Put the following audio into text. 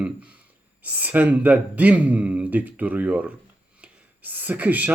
Sende dimdik duruyor. Sıkışan.